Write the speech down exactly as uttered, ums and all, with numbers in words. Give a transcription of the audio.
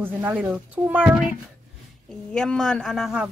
Using a little turmeric. Yeah man, and I have